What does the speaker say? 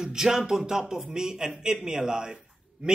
To jump on top of me and eat me alive.